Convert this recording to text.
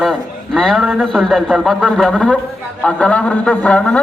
Mayor ene soil dail tel bák gorí diya foribo. Ar zela forishodor chairman.